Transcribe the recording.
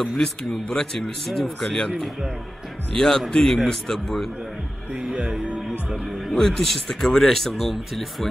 Близкими братьями сидим в кальянке. Да. Я, ты и мы с тобой. Да, ты, я и мы с тобой. Ну и ты чисто ковыряешься в новом телефоне.